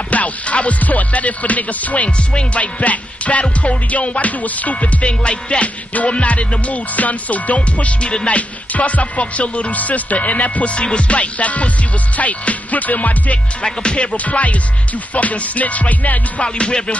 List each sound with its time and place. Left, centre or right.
0.1 s music: left
8.1 s music: left
8.4 s music: left
13.6 s music: left
16.5 s music: left